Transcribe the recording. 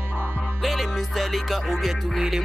Rele Mr. Lika oubyen tou rele.